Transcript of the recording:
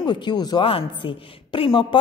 È chiuso, anzi, prima o poi.